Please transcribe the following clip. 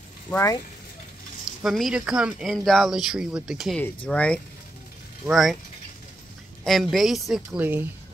Right? For me to come in Dollar Tree with the kids, right? Right? And basically,